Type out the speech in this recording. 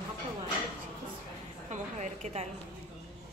Vamos a probarlo, chicos. Vamos a ver qué tal.